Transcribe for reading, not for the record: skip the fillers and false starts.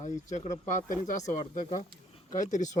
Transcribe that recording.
हिच्याकडं पाहतानीच असं वाटतं का काहीतरी.